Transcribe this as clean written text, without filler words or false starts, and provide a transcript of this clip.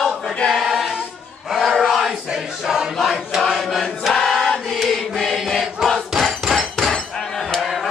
Forget. Her eyes, they shone like diamonds, and the evening it was wet, wet, wet, and her hair.